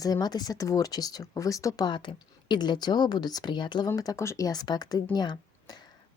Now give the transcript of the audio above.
Займатися творчістю, виступати. І для цього будуть сприятливими також і аспекти дня.